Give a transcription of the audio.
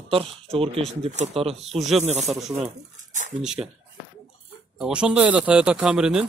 Жогорку Кеңештин депутаттары служебный катары ушуну минишкен. Ошондой эле Toyota Camry'нин.